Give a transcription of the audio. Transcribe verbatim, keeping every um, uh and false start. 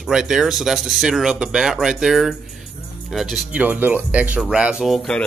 Right there, so that's the center of the mat right there. Uh, just, you know, a little extra razzle, kind of.